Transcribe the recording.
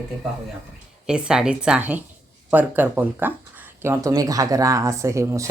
ते पाहूया आपण. हे साडीचं आहे परकर पोलका किंवा तुम्ही घागरा असं हे म्हणू शकता.